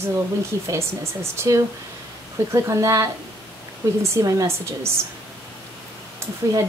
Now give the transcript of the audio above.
A little winky face and it says 2. If we click on that, we can see my messages. If we head